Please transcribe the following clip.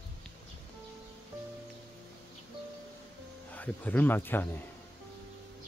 아, 벌을 많게 하네.